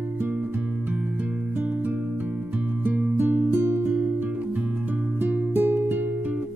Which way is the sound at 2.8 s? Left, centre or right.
Right.